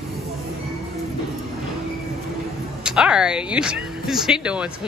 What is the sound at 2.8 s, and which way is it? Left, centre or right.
Speech, centre.